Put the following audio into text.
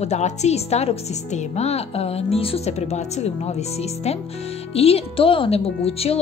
Podaci iz starog sistema nisu se prebacili u novi sistem i to je onemogućilo.